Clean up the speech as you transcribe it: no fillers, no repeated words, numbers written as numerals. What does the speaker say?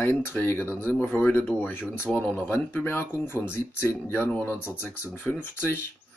Einträge, dann sind wir für heute durch. Und zwar noch eine Randbemerkung vom 17. Januar 1956.